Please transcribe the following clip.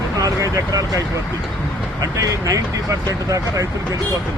4-5 ఎకరాలకు అయిపోతుంది. అంటే 90% దాకా రైతులకు వెళ్ళిపోతుంది.